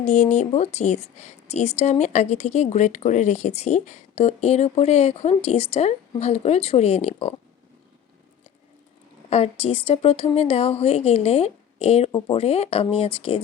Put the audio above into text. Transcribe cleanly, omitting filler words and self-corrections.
দিয়ে নিব চিজ। চিজটা আমি আগে থেকে গ্রেট করে রেখেছি, তো এর উপরে এখন চিজটা ভালো করে ছড়িয়ে নিব। আর চিজটা প্রথমে দেওয়া হয়ে গেলে এর উপরে আমি আজকে